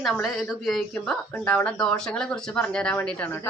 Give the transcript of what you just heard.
നമ്മൾ ഇത് ഉപയോഗിക്കുമ്പോൾ ഉണ്ടാവുന്ന ദോഷങ്ങളെ കുറിച്ച് പറഞ്ഞുതരാൻ വേണ്ടിയിട്ടാണ് കേട്ടോ.